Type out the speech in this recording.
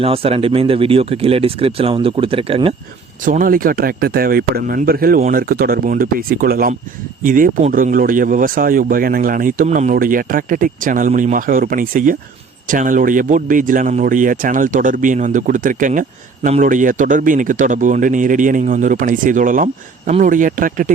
விலாசம் ரெண்டுமே இந்த வீடியோக்கு கீழே டிஸ்கிரிப்ஷனில் வந்து கொடுத்துருக்காங்க. சோனாலிகா டிராக்டர் தேவைப்படும் நண்பர்கள் ஓனருக்கு தொடர்பு கொண்டு பேசிக்கொள்ளலாம். இதே போன்ற உங்களுடைய விவசாய உபகரணங்கள் அனைத்தும் நம்மளுடைய Tractor Tech channel மூலியமாக விற்பனை செய்ய சேனலுடைய போர்ட் பேஜில் நம்மளுடைய சேனல் தொடர்பு எண் வந்து கொடுத்துருக்கேங்க. நம்மளுடைய தொடர்பு எண்ணுக்கு தொடர்பு கொண்டு நேரடியாக நீங்கள் வந்து விற்பனை செய்து கொள்ளலாம். நம்மளுடைய டிராக்டர்டெக்.